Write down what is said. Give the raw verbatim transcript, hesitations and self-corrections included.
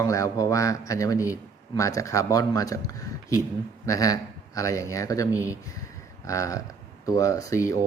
แล้วเพราะว่าอัญมณีมาจากคาร์บอนมาจากหินนะฮะอะไรอย่างเงี้ยก็จะมี ตัว ซี โอ